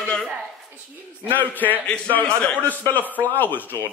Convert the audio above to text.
It's unisex. No, Kit, it's no, I don't want to smell of flowers, Jordan.